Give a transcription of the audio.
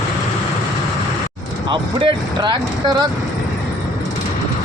அப்படியே டிராக்டராக.